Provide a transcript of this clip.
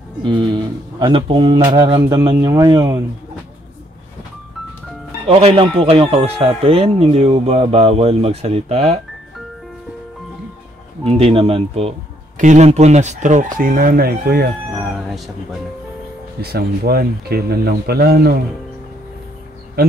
Ano pong nararamdaman nyo ngayon? Okay lang po kayong kausapin? Hindi po ba bawal magsalita? Hindi naman po. Kailan po na-stroke si nanay, kuya? Isang buwan na. Isang buwan. Kailan lang pala, no?